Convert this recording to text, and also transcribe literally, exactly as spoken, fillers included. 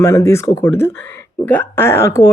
మనం తీసుకోకూడదు. ఇంకా ఆ.